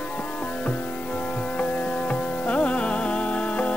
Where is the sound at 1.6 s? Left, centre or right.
Left.